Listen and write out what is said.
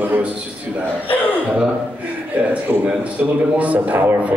My voice is just too loud. Yeah, it's cool, man. Just a little bit more. So powerful.